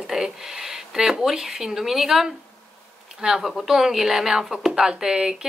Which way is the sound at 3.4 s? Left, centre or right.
Centre.